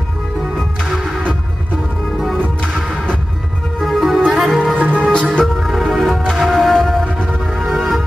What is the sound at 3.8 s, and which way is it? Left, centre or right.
Music, centre.